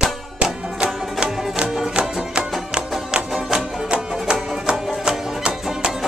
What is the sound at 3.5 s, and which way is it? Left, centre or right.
Music, right.